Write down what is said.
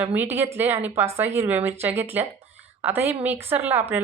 मीठ घेतले आणि 5-6 हिरव्या मिरच्या घेतल्यात. आता हे मिक्सरला आपल्याला.